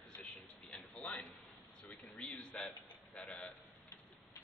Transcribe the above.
Position to the end of a line. So we can reuse that.